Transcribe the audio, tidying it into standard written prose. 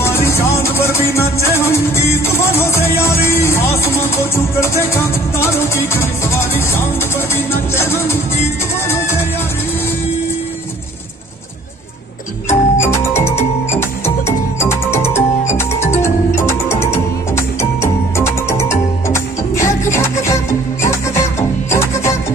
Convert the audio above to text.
चांद पर भी नाचे हम की तूफानों से यारी, आसमां को छू कर देखा तारों की करी सवारी, चांद पर भी नाचे हम की तूफानों से यारी। धक धक धक धक धक धक।